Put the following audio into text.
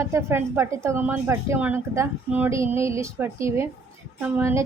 ಮತ್ತು ಫ್ರೆಂಡ್ಸ್, ಬಟ್ಟೆ ತೊಗೊಂಬಂದು ಬಟ್ಟೆ ಒಣಗ್ದ ನೋಡಿ. ಇನ್ನೂ ಇಲ್ಲಿಷ್ಟು ಬಟ್ಟೆ ಇವೆ ನಮ್ಮ ಮನೆ.